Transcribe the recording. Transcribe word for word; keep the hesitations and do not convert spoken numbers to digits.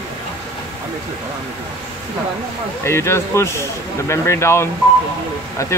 And you just push the membrane down until